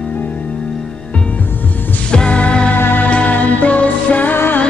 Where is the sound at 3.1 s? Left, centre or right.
Left.